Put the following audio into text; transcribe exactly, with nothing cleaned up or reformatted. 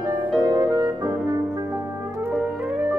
(no speech)